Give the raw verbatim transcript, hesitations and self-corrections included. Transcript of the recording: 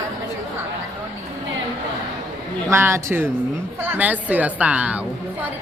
มาถึงแม่เสือสาว